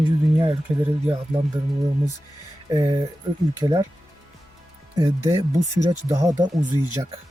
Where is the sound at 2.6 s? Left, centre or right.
Centre.